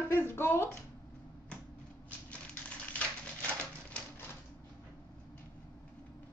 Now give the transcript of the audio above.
Is gold.